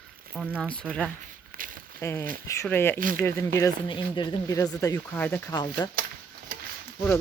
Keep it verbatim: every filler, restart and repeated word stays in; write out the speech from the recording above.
Ondan sonra e, şuraya indirdim, birazını indirdim, birazı da yukarıda kaldı. Buraları.